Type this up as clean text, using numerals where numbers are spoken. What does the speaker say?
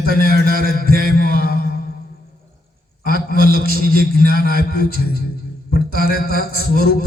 તને 18 અધ્યાયમાં આત્મલક્ષી જે જ્ઞાન આપ્યું છે, પણ તારે તાર સ્વરૂપ.